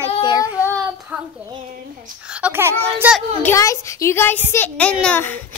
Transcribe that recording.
Right there. Pumpkin. Okay, so guys, you guys sit in the.